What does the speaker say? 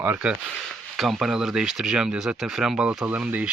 Arka kampanaları değiştireceğim diye. Zaten fren balatalarını değiştirdim.